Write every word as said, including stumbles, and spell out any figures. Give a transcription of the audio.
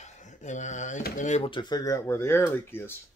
And I ain't been able to figure out where the air leak is.